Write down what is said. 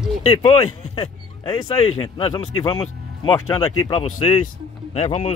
E foi! É isso aí, gente. Nós vamos que vamos mostrando aqui para vocês, né? Vamos.